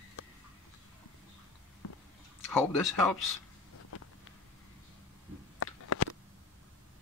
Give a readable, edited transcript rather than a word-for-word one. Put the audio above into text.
Hope this helps.